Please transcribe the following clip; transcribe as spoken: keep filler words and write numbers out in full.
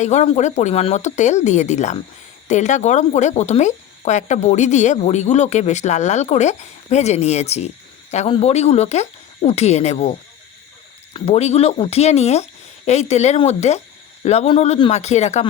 গরম করে পরিমাণ মতো তেল দিয়ে দিলাম। তেলটা গরম করে প্রথমেই কয়েকটা বড়ি দিয়ে বড়িগুলোকে বেশ লাল লাল করে ভেজে নিয়েছি। এখন বড়িগুলোকে উঠিয়ে নেব। বড়িগুলো উঠিয়ে নিয়ে এই তেলের মধ্যে লবণ হলুদ মাখিয়ে রাখা।